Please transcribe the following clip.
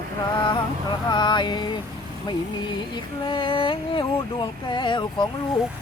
ร้างไกล ไม่มีอีกแล้วดวงแก้วของลูก